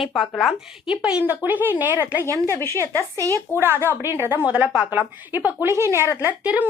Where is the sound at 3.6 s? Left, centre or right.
Right.